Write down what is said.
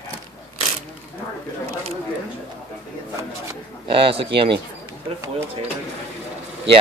Ah, it's looking yummy. Is that a foil Taylor? Yeah.